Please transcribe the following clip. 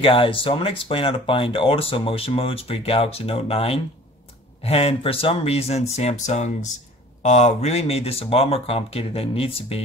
Guys, so I'm going to explain how to find all the Slowmotion modes for Galaxy Note 9. And for some reason, Samsung's really made this a lot more complicated than it needs to be.